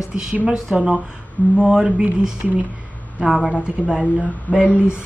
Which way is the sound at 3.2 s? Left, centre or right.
Centre.